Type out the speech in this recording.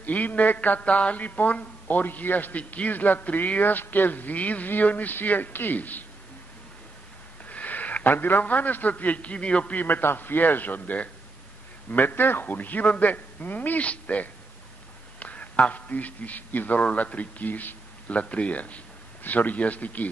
Είναι κατάλοιπον οργιαστικής λατρείας και διδιονυσιακής. Αντιλαμβάνεστε ότι εκείνοι οι οποίοι μεταμφιέζονται, μετέχουν, γίνονται μίστε αυτής της ειδωλολατρικής λατρείας, της οργιαστικής.